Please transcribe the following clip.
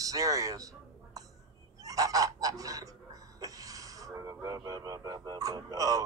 Serious. Oh.